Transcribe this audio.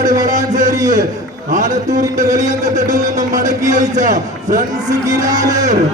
വളാഞ്ചേരിയെ ആലത്തൂരിന്റെ കളിയങ്കത്തട്ടിൽ നിന്നും മടക്കി അയച്ച ഫ്രണ്ട്സ് കിരാലൂർ.